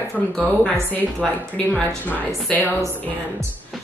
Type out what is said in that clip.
From Go, I saved like pretty much my sales and